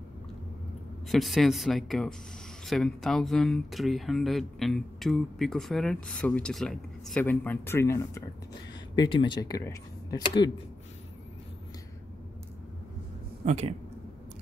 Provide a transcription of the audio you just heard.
So it says like 7,302 picofarads, so which is like 7.3 nanofarad. Pretty much accurate. That's good. Okay.